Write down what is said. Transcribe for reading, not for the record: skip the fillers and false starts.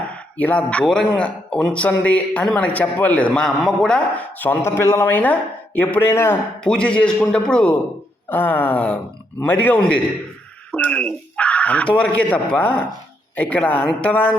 ఇలా దూరంగా ఉంచండి అని మనకు చెప్పలేదు. మా అమ్మ కూడా సొంత పిల్లలమైనా ఎప్పుడైనా పూజ చేసుకునేటప్పుడు మడిగా ఉండేది, అంతవరకే తప్ప ఇక్కడ అంటరాని.